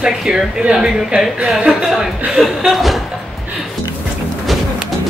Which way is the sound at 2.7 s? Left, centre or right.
Centre.